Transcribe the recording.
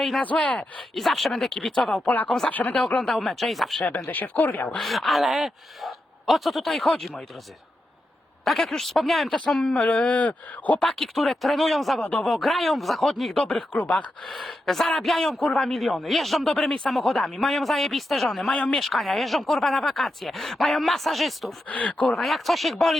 I na złe. I zawsze będę kibicował Polakom, zawsze będę oglądał mecze i zawsze będę się wkurwiał. Ale o co tutaj chodzi, moi drodzy? Tak jak już wspomniałem, to są chłopaki, które trenują zawodowo, grają w zachodnich dobrych klubach, zarabiają kurwa miliony, jeżdżą dobrymi samochodami, mają zajebiste żony, mają mieszkania, jeżdżą kurwa na wakacje, mają masażystów, kurwa, jak coś ich boli,